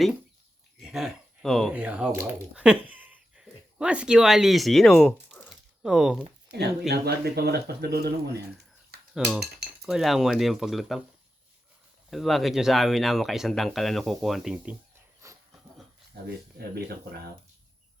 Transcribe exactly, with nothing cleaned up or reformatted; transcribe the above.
Yeah. Oh. Yeah, hawa. Maski walisi, no? Oh. Inabat may pamalaspas na lolo nung una yan. Oh. Wala mo din yung paglutang. Eh, bakit yung sa amin na makaisang dangkal na nakukuha ang tingting? Sabi, sabi isang kuraw.